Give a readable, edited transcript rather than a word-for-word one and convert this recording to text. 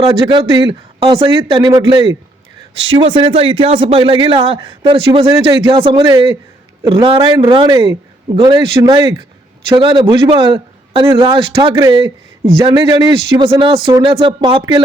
राज्य करतील, असंही त्यांनी म्हटलंय. शिवसेनेचा इतिहास पाहिला गेला तर शिवसेनेच्या इतिहासामध्ये नारायण राणे, गणेश नाईक, छगन भुजबळ आणि राज ठाकरे यांनी ज्यांनी शिवसेना सोडण्याचं पाप केलं.